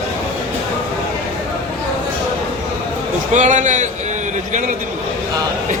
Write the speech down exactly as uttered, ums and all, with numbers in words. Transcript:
പുഷ്പ കാണാൻ രജനിയാണ് എത്തിയിട്ടുണ്ട്.